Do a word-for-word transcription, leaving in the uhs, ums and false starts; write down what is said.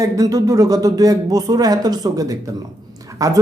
একদিন তো দূরে কত দুই এক বছরও হাতের চোখে দেখতেন না। আর।